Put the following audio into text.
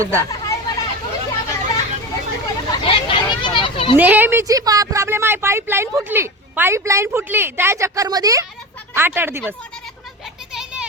मुद्दा. नेहमीची प्रॉब्लेम आहे. पाईपलाईन फुटली, पाईपलाईन फुटली, त्या चक्कर मध्ये 8-8 दिवस.